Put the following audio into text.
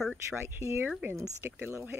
Perch right here and stick their little head.